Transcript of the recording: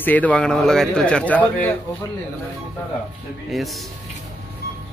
ഏത് വാങ്ങണം എന്നുള്ള കാര്യത്തിൽ ചർച്ച. യെസ്.